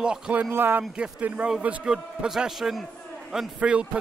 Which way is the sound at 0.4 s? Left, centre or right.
Right.